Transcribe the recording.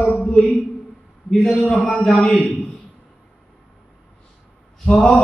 2 Mizanur Rahman Jamil. সহ।